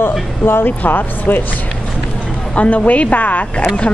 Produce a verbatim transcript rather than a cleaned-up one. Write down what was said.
Lollipops, which on the way back, I'm coming.